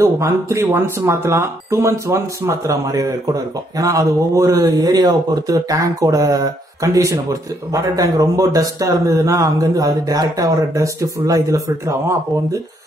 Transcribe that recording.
Monthly once மாத்தலாம், 2 months once மாத்துற மாதிரி கூட இருக்கும். ஏன்னா அது ஒவ்வொரு ஏரியாவை பொறுத்து, டேங்கோட கண்டிஷனை பொறுத்து. வாட்டர் டேங்க் ரொம்ப டஸ்டா இருந்ததுன்னா அங்கிருந்து அது டைரக்டா வர டஸ்ட் ஃபுல்லா இதுல ஃபில்டர் ஆகும். அப்போ வந்து